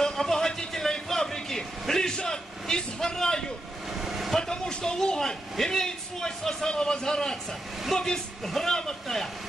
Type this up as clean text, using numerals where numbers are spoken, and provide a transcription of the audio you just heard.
Обогатительной фабрики лежат и сгорают, потому что уголь имеет свойство самовозгораться, но безграмотная.